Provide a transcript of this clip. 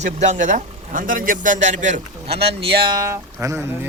చెప్దాం కదా, అందరం చెప్దాం. దాని పేరు అనన్య. అనన్య.